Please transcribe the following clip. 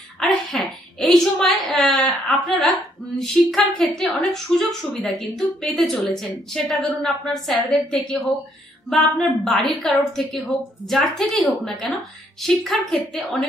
আর হ্যাঁ, এই সময় আপনারা শিক্ষার ক্ষেত্রে অনেক সুযোগ সুবিধা কিন্তু পেতে চলেছেন। সেটা ধরুন আপনার স্যারদের থেকে হোক বা আপনার বাড়ির কারোর থেকে হোক, যার থেকেই হোক না কেন, শিক্ষার ক্ষেত্রে অনেক।